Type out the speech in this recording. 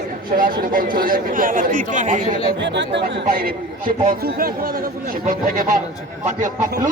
সরাসরি বল চলে যায় কিন্তু একেবারে মাঠের বাইরে। শিপন থেকে মাটিয়াস পাপলু।